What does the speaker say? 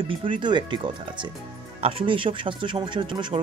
বিপরীতেও একটি কথা আছে। আসলে এসব স্বাস্থ্য সমস্যার জন্য।